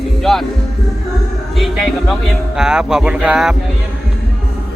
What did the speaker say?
สุดยอด ดีใจกับน้องเอ็ม ครับ ขอบคุณครับ ดีใจกับเอ็ม